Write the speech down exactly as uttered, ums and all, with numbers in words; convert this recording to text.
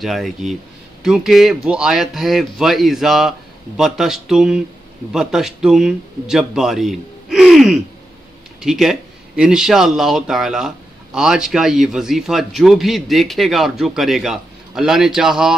जाएगी, क्योंकि वो आयत है व इज़ा बतश्तुम बतश्तुम जब्बारीन। ठीक है, इंशाअल्लाह ताला आज का ये वजीफ़ा जो भी देखेगा और जो करेगा, अल्लाह ने चाहा।